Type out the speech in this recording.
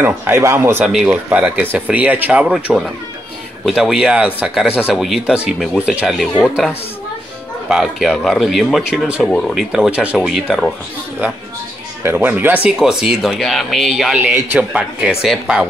Bueno, ahí vamos, amigos, para que se fría chabrochona. Ahorita voy a sacar esas cebollitas y me gusta echarle otras para que agarre bien machín el sabor. Ahorita le voy a echar cebollitas rojas, ¿verdad? Pero bueno, yo así cocino, yo le echo para que sepa.